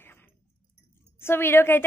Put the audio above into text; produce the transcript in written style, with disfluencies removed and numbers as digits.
so వీడియోకి అయితే